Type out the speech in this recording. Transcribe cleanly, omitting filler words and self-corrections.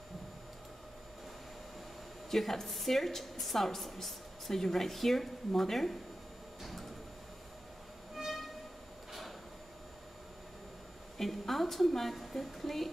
You have search sources. So you write here, mother, and automatically